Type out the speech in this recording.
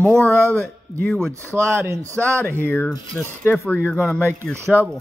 More of it you would slide inside of here, the stiffer you're going to make your shovel.